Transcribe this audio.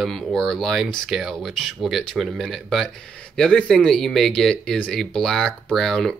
or lime scale, which we'll get to in a minute. But the other thing that you may get is a black, brown,